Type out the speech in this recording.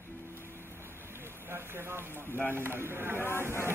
Grazie mamma. L'anima.